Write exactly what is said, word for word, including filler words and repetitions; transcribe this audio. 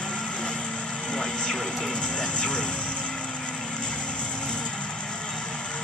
Right three, in left three.